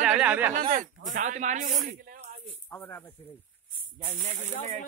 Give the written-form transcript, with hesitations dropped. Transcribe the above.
उठाओ तुम्हारी गोली। अब ना बच रही।